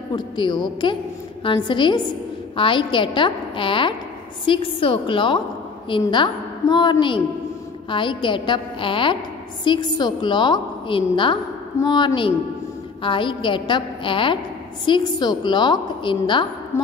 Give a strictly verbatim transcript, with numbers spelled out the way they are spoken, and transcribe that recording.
उठते हो? Okay, answer is I get up at six o'clock in the morning. I get up at six o'clock in the morning. I get up at six o'clock in the.